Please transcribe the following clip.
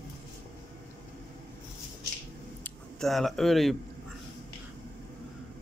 Täällä öljy.